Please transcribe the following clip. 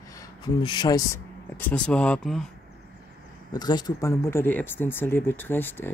Von den scheiß Apps, was wir haben. Mit Recht tut meine Mutter die Apps deinstalliert, mit Recht, ey.